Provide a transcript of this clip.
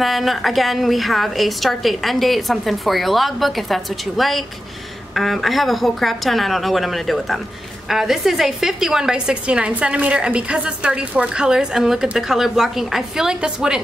Then again, we have a start date, end date, something for your logbook if that's what you like. I have a whole crap ton. I don't know what I'm going to do with them. This is a 51 by 69 centimeter, and because it's 34 colors, and look at the color blocking, I feel like this wouldn't